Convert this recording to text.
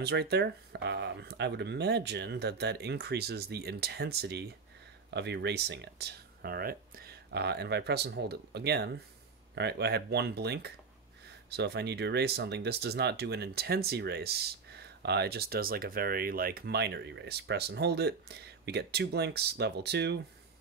Right there, I would imagine that that increases the intensity of erasing it. All right, and if I press and hold it again, all right, I had one blink. So if I need to erase something, this does not do an intense erase. It just does like a very like minor erase. Press and hold it. We get two blinks, level 2.